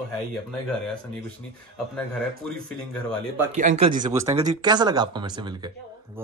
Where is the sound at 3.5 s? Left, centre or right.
Centre.